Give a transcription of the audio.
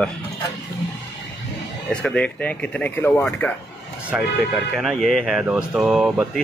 इसका देखते हैं कितने किलोवाट का, साइड पे करके ना। ये है दोस्तों 32।